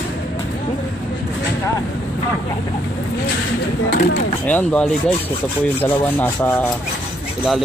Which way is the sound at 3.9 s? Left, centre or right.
Left.